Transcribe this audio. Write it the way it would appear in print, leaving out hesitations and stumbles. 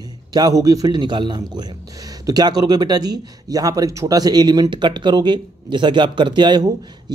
क्या होगी फील्ड निकालना हमको है। तो क्या करोगे बेटा जी, यहाँ पर एक छोटा सा एलिमेंट कट करोगे जैसा कि आप करते आए हो।